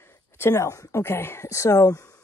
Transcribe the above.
to know. Okay, so.